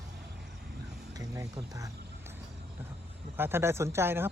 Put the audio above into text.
นะครับแข็งแรงทนทาน นะครับลูกค้าท่านใดสนใจนะครับ